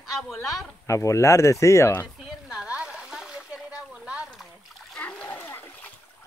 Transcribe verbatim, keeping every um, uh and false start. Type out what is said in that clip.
A volar. A volar, decía, va. Decir nadar. Ay, mami, yo quiero ir a volar, ve.